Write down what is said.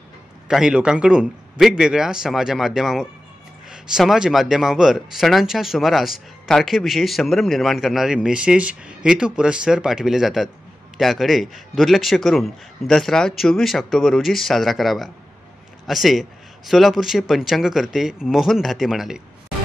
काही लोकांकडून वेगवेगळ्या समाजमाध्यमावर सणांच्या सुमारास तारखेविषयी संभ्रम निर्माण करणारे मेसेज हेतुपुरस्सर पाठविले जातात. त्याकडे दुर्लक्ष करून दसरा 24 ऑक्टोबर रोजी साजरा करावा, असे सोलापूरचे पंचांगकर्ते मोहन धाते म्हणाले.